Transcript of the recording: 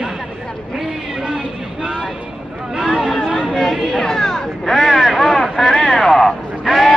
¡Qué grosería!